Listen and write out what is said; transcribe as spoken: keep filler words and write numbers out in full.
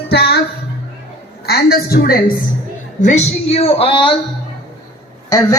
Staff and the students, wishing you all a